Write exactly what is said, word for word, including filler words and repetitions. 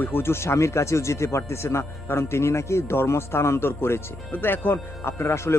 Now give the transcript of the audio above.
ওই হুজুর স্বামীর কাছেও যেতে পারতেছে না, কারণ তিনি নাকি ধর্ম স্থানান্তর করেছে। তো এখন আপনারা আসলে।